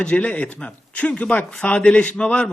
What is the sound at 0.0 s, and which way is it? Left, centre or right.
A man's voice, left.